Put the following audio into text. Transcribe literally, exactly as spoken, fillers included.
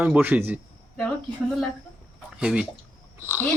আমি বসিয়েছি। দেখো কি সুন্দর লাগছে। হেভি।